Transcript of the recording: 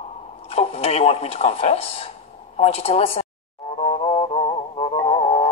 Oh, do you want me to confess? I want you to listen.